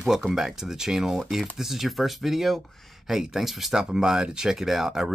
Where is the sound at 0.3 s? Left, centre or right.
Centre.